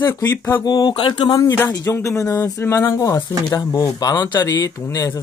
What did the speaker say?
구입하고 깔끔합니다. 이 정도면은 쓸만한 것 같습니다. 뭐 10,000원짜리 동네에서.